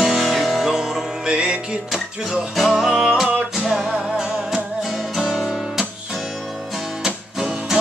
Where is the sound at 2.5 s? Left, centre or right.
Centre.